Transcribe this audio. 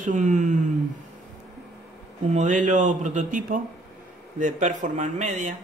Es un modelo prototipo de Performance Media.